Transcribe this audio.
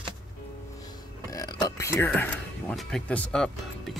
And up here, you want to pick this up.